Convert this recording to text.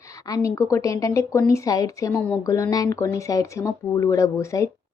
And ఇంకొకటి ఏంటంటే కొన్ని సైడ్స్ ఏమో మొగ్గలు ఉన్నాయి అండ్ కొన్ని సైడ్స్ ఏమో పూలు కూడా పూసాయి.